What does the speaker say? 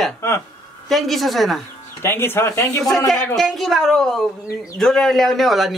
ट्याङ्की छ छैन? ट्याङ्की छ, ट्याङ्की बनाउन गएको। ट्याङ्की बारो जोडेर ल्याउने होला नि।